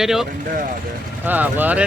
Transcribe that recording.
വേറെ.